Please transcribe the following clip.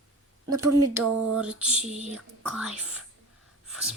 На помідорчик. Кайф.